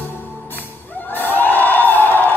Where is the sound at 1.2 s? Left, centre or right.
Left.